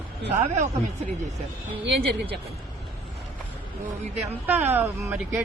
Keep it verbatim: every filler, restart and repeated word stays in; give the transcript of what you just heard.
సావే ఒక మిస్టరీ చేశారు. ఏం జరిగింది చెప్పండి. ఇది అంతా మరి.